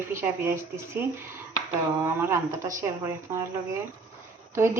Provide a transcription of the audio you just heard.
পিসা পেঁয়াজ দিছি। তো আমার রান্নাটা শেয়ার করি আপনার লগে। তো।